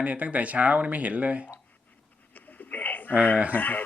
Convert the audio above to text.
เนี่ยตั้งแต่เช้านี่ไม่เห็นเลย เออ